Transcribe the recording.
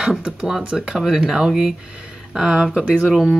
The plants are covered in algae. I've got these little